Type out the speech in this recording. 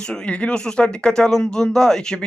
İlgili hususlar dikkate alındığında 2000